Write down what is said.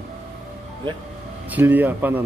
네? 진리야 바나나.